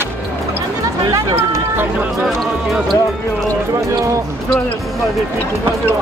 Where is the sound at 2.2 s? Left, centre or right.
Centre.